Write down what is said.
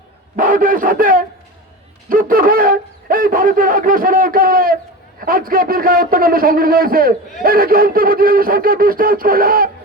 ভারতের সাথে যুদ্ধ করে এই ভারতের আগ্রাসনের কারণে আজকে পিলখানা হত্যাকাণ্ড সংঘটিত হয়েছে। এটা কি অন্তর্বর্তীকালীন সরকার বিশ্বাস করে না?